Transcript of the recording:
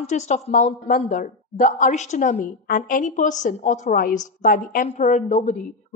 Of Mount Mandar, the Arishtanemi, and any person authorized by the emperor. Nobody.